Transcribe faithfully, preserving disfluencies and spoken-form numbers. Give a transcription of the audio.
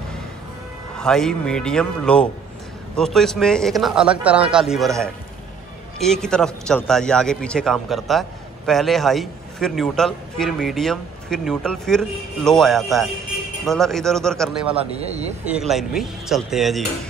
High, medium, लो। दोस्तों इसमें एक ना अलग तरह का लीवर है, एक ही तरफ चलता है जी, आगे पीछे काम करता है। पहले हाई, फिर न्यूट्रल, फिर मीडियम, फिर न्यूट्रल, फिर लो आ जाता है। मतलब इधर उधर करने वाला नहीं है, ये एक लाइन में ही चलते हैं जी।